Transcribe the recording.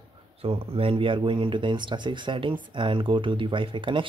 So when we are going into the Insta6 settings and go to the Wi-Fi connection.